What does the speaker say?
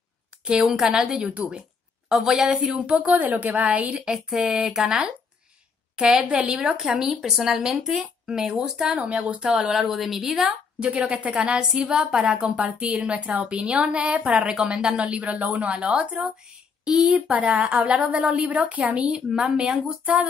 que un canal de YouTube. Os voy a decir un poco de lo que va a ir este canal, que es de libros que a mí personalmente me gustan o me ha gustado a lo largo de mi vida. Yo quiero que este canal sirva para compartir nuestras opiniones, para recomendarnos libros los unos a los otros y para hablaros de los libros que a mí más me han gustado.